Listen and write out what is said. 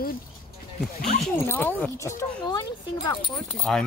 Dude, did you know? You just don't know anything about horses. I